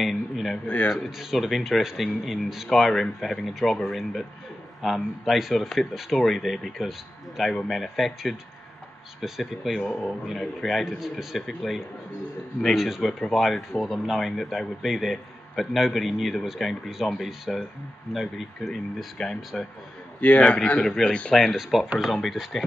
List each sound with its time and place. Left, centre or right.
0.0 s a sound: centre
0.8 s speech: centre
20.2 s a man's voice: left
21.4 s speech: centre